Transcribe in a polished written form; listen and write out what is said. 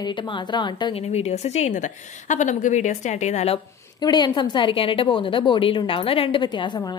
വേണ്ടിയിട്ട് മാത്രമാണ് കേട്ടോ ഇങ്ങനെ വീഡിയോസ് ചെയ്യുന്നത്. അപ്പോൾ നമുക്ക് വീഡിയോ സ്റ്റാർട്ട് ചെയ്താലോ. ഇവിടെ ഞാൻ സംസാരിക്കാനായിട്ട് പോകുന്നത് ബോഡിയിൽ ഉണ്ടാകുന്ന രണ്ട് വ്യത്യാസമാണ്.